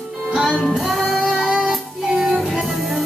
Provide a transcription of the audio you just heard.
On that you can.